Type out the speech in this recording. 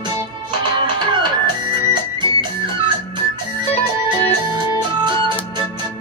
(no speech)